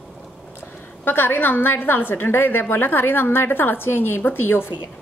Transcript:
അപ്പോൾ കറി നന്നായിട്ട് തിളച്ചിട്ടുണ്ട്. ഇതേപോലെ കറി നന്നായിട്ട് തിളച്ച് കഴിഞ്ഞ് കഴിയുമ്പോൾ തീ ഓഫ് ചെയ്യാം.